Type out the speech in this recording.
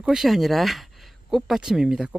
꽃이 아니라 꽃받침입니다.